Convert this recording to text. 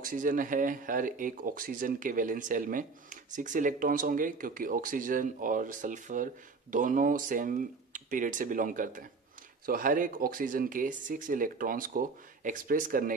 Oxygen है, हर एक oxygen के वैलेंस शेल में 6 इलेक्ट्रॉन्स होंगे, क्योंकि ऑक्सीजन और सल्फर दोनों सेम पीरियड से बिलोंग करते हैं। सो हर एक ऑक्सीजन के 6 इलेक्ट्रॉन्स को एक्सप्रेस करने।